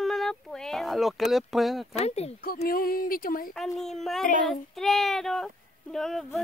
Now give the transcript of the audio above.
Me la puedo. A lo que le pueda, cante. Comió un bicho mal. Animal rastrero. No me puedo.